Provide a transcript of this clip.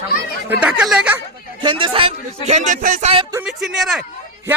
ढकललंय का? खेंदे साहेब, खेंदे साहेब, तुम्ही सिनियर आहे.